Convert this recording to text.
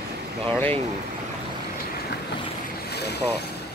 Bahrain. Yan po.